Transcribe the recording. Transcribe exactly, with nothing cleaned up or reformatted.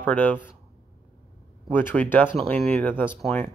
Operative, which we definitely need at this point.